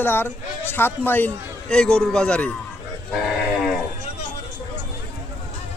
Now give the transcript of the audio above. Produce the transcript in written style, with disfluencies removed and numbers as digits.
জেলার 7 মাইল এই গরুর বাজারে।